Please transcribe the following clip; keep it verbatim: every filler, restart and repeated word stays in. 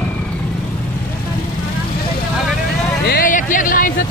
ए एक एक लाइन से।